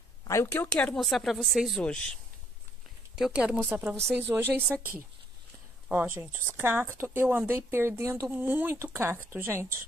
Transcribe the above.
Aí, o que eu quero mostrar pra vocês hoje? O que eu quero mostrar pra vocês hoje é isso aqui. Ó, gente, os cactos. Eu andei perdendo muito cacto, gente.